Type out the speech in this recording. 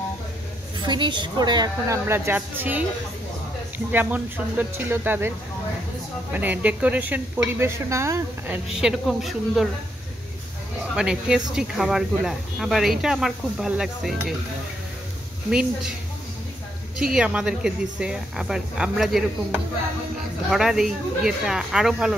Finish করে এখন আমরা যাচ্ছি। যেমন সুন্দর ছিল তাদের মানে ডেকোরেশন, পরিবেশনা, আর সেরকম সুন্দর মানে টেস্টি খাবারগুলা। আবার এইটা আমার খুব ভালো লাগছে, এই যে মিন্ট ঠিকই আমাদেরকে দিছে। আবার আমরা যেরকম ধরার এই ইয়েটা আরও ভালো।